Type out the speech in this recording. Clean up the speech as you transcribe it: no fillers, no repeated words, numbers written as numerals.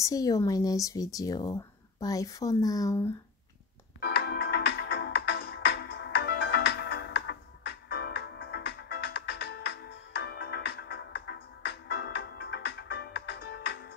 See you on my next video. Bye for now.